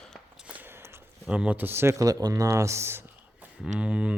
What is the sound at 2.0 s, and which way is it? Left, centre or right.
Speech, right.